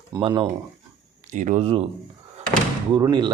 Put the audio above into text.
మనం ఈరోజు గురుని.